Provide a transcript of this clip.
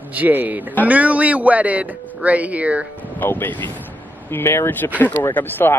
Jade. Newly wedded right here. Oh baby. Marriage to Pickle Rick. I'm still happy.